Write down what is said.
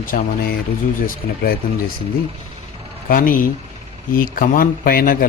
రుజువు చేసుకునే ప్రయత్నం చేసింది. కానీ ఈ కమాన్ పైన గల